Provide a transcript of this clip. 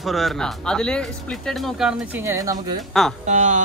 അതില് സ്പ്ലിറ്റ് ആയിട്ട് നോക്കുകയാണെന്ന് വെച്ച് കഴിഞ്ഞാൽ നമുക്ക്.